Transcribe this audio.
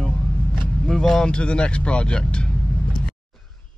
Move on to the next project.